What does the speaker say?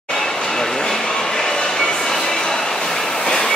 Right here.